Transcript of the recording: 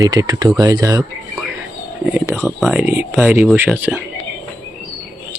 এটা একটু ঠোকায়, যাই হোক। এই দেখো পায়রি পায়রি বসে আছে।